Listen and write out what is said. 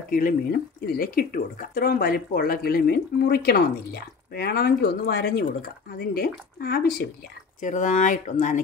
കിളിമീനും ഇതിലേക്ക് ഇട്ട് കൊടുക്കാം. ഇത്രയും വലിപ്പമുള്ള കിളിമീൻ മുറിക്കണമെന്നില്ല, വേണമെങ്കിൽ ഒന്ന് വരഞ്ഞു കൊടുക്കാം, അതിന്റെ ആവശ്യമില്ല. ചെറുതായിട്ടൊന്ന്.